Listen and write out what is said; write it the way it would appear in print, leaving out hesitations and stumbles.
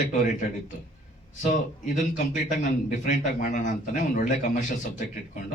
Oriented ಇತ್ತು. So ಇದನ್ನ ಕಂಪ್ಲೀಟಾಗಿ ನಾನು ಡಿಫ್ರೆಂಟಾಗಿ ಮಾಡೋಣ ಅಂತಾನೆ ಒಂದು ಒಳ್ಳೆ ಕಮರ್ಷಿಯಲ್ ಸಬ್ಜೆಕ್ಟ್ ಇಟ್ಕೊಂಡು.